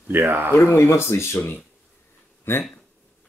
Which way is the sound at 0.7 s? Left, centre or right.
Left.